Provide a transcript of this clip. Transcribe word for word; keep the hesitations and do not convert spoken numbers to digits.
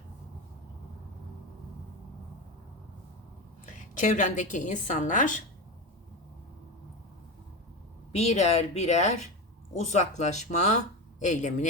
Çevrendeki insanlar birer birer uzaklaşma eylemine.